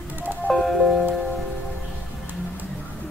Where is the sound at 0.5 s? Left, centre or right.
Centre.